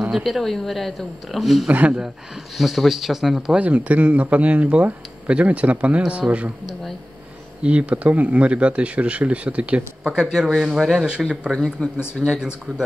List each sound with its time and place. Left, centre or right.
0.1 s speech: centre
1.7 s speech: right
2.5 s speech: centre
3.5 s speech: right
7.6 s speech: right
10.0 s speech: centre
11.1 s speech: right
12.7 s speech: centre